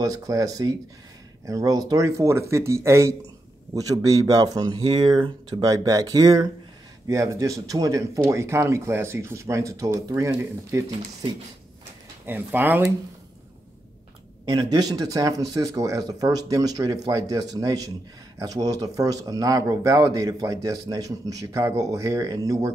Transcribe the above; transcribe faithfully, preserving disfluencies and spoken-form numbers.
Class seats. And rows thirty-four to fifty-eight, which will be about from here to right back here, you have an additional two hundred and four economy class seats, which brings a total of three hundred and fifty seats. And finally, in addition to San Francisco as the first demonstrated flight destination, as well as the first inaugural validated flight destination from Chicago O'Hare and Newark